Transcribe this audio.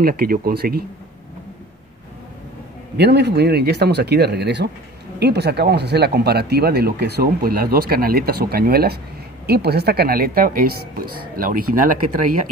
La que yo conseguí. Bien amigos, miren, ya estamos aquí de regreso. Y pues acá vamos a hacer la comparativa de lo que son pues las dos canaletas o cañuelas. Y pues esta canaleta es pues la original, la que traía.